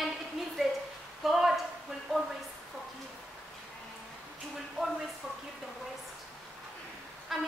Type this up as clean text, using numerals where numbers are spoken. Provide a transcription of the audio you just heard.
And it means that God will always forgive. He will always forgive the worst. I mean,